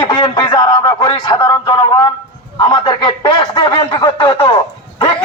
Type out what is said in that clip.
BNP যারা আমরা করি, সাধারণ জনগণ আমাদেরকে ট্যাক্স দিয়ে বিএনপি করতে হতো, ঠিক।